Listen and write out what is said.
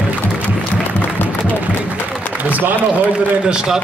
Es waren auch heute wieder in der Stadt.